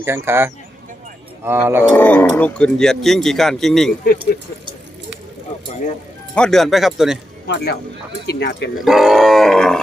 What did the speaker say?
แข้งขา แล้วก็ลุกขึ้นเหยียดกิ้งกี่ก้านกิ้งนิ่ง ฮอดเดือนไปครับตัวนี้ ฮอดแล้วมันกินยาเป็นแล้ว